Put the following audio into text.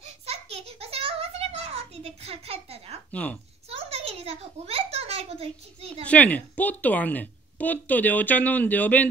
さっき忘れ物忘れ物って言って帰ったじゃん。うん。その時にさ、お弁当ないことに気づいたの。そうやねん。ポットはあんねん。ポットでお茶飲んでお弁